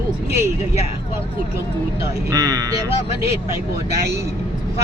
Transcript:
ลูกใหญ่ก็อย่า ความคิดของกูต่อย แต่ว่ามันเฮ็ดไปบ่ได้